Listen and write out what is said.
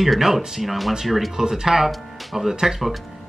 Your notes, you know, and once you already close the tab of the textbook,